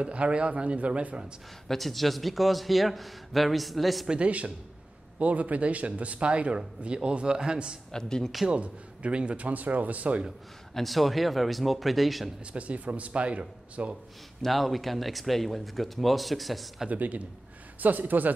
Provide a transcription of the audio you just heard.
Area than in the reference. But it's just because here there is less predation. All the predation, the spider, the other ants had been killed during the transfer of the soil. And so here there is more predation, especially from spider. So now we can explain when we've got more success at the beginning. So it was